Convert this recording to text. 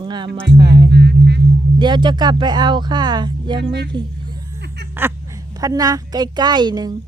งามมาขาย เดี๋ยวจะกลับไปเอาค่ะ ยังไม่กี่ พันนะใกล้ๆหนึ่ง